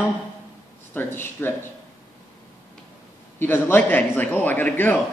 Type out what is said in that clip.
Start to stretch. He doesn't like that. He's like, oh, I gotta go.